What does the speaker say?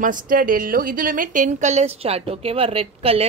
Mustard yellow. இதுலுமே 10 colours chart, ஓகேவா? Red colour.